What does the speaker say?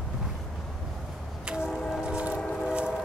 (no speech)